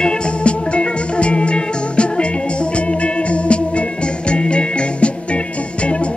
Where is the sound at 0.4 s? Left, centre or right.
Left.